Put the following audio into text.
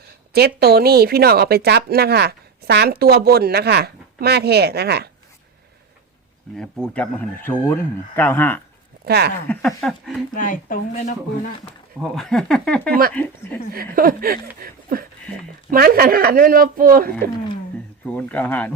เจ็ดตัวนี่พี่น้องเอาไปจับนะคะสามตัวบนนะคะ มาแท้นะคะ เนี่ยปูจับมาหัน095 ค่ะ ได้ตรงเลยเนาะปูเนาะ โอ้ มามันขนาดนั้นว่าปู 095